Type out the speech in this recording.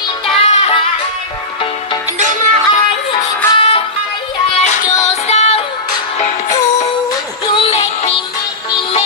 And oh my, I like your style. You make me, make me,